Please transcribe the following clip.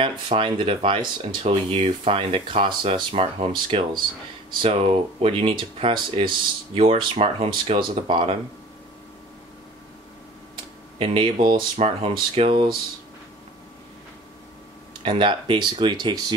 Can't find the device until you find the Kasa Smarthome Skills. So what you need to press is your Smart Home Skills at the bottom, enable Smart Home Skills, and that basically takes you